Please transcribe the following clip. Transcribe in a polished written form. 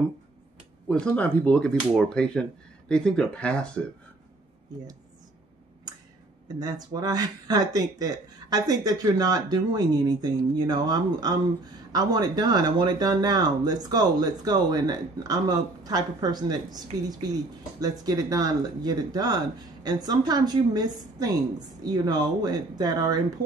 When sometimes people look at people who are patient, they think they're passive. Yes. And that's what I think that you're not doing anything. You know, I want it done. I want it done now. Let's go. Let's go. And I'm a type of person that speedy, speedy, let's get it done, get it done. And sometimes you miss things, you know, that are important.